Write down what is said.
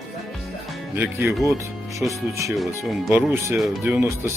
Який год, що случилось? Он Боруссия в 97.